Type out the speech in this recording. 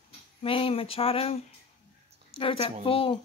Manny Machado. There's that full.